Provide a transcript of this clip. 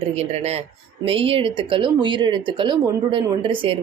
தோன்றுகின்றன. மெய்யெழுத்துக்களும் உயிரெழுத்துக்களும் ஒன்றுடன் ஒன்று.